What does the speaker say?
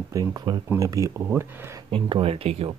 Print work में भी और एम्ब्रॉयडरी के ऊपर।